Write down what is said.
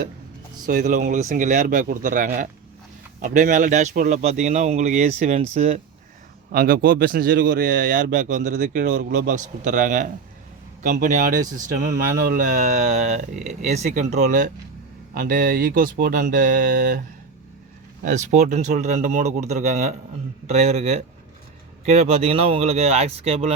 So இதில் உங்களுக்கு single air bag கொடுத்துட்றாங்க. அப்படியே மேலே டேஷ்போர்டில் பார்த்தீங்கன்னா உங்களுக்கு ஏசி வென்ட்ஸு, அங்கே கோ பேசஞ்சருக்கு ஒரு ஏர் பேக் வந்துடுது. கீழே ஒரு க்ளோவ் பாக்ஸ் கொடுத்துட்றாங்க. Company audio system, manual AC control and eco sport and ஸ்போர்ட்டுன்னு சொல்லிட்டு ரெண்டு மோடு கொடுத்துருக்காங்க டிரைவருக்கு. கீழே பார்த்தீங்கன்னா உங்களுக்கு ஆக்ஸ் கேபிள்.